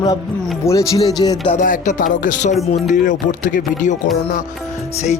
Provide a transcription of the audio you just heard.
তোমরা বলেছিলে যে দাদা একটা তারকেশ্বর মন্দিরের ওপর থেকে ভিডিও করো না, সেই।